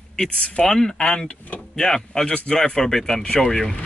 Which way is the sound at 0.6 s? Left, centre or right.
Centre.